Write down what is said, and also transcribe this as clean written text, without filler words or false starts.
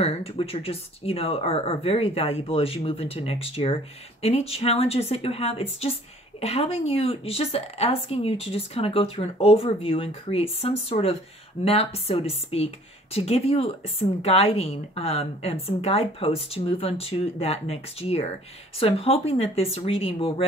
Which are just, you know, are very valuable as you move into next year. Any challenges that you have, it's just having you, it's just asking you to just kind of go through an overview and create some sort of map, so to speak, to give you some guiding and some guideposts to move on to that next year. So I'm hoping that this reading will